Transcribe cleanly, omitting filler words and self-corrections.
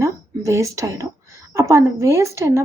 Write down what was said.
Waste ஆகிடும். அப்போ அந்த வேஸ்ட் என்ன?